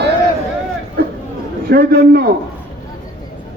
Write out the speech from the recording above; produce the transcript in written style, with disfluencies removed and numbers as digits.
সেই জন্য।